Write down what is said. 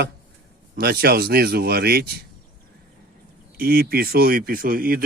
Почав знизу варити. І пішов, і пішов. І